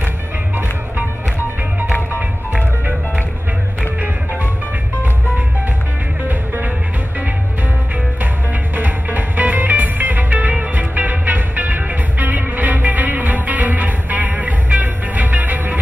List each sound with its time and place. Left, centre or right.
4.0 s music: right
8.7 s music: right